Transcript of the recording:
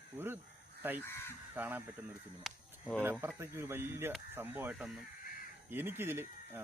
ഒരു ടൈം കാണാൻ പറ്റുന്ന ഒരു സിനിമ. അതിനപ്പുറത്തേക്ക് ഒരു വലിയ സംഭവമായിട്ടൊന്നും എനിക്കിതിൽ.